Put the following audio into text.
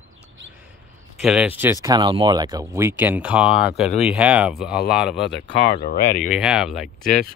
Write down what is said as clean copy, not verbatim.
Because it's just kind of more like a weekend car, because we have a lot of other cars already. We have like this